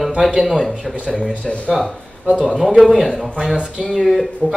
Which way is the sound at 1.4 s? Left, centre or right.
Left.